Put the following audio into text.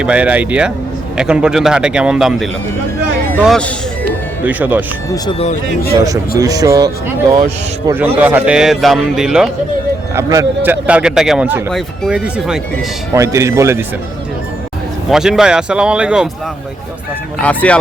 ভাইয়ের আইডিয়া এখন পর্যন্ত হাটে কেমন দাম দিল? 10। 210। 210। দর্শক, 210 পর্যন্ত হাটে দাম দিল। আপনার টার্গেটটা কেমন ছিল? ভাই, কয়ে দিছি 35। 35 বলে দিছেন। মহসিন ভাই, আসসালামু আলাইকুম। আসি।